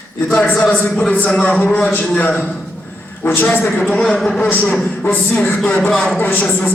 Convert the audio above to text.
І так, зараз відбудеться нагородження учасників, тому я попрошу усіх, хто брав участь у